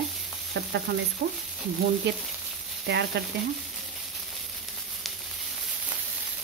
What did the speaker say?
तब तक हम इसको भून के तैयार करते हैं।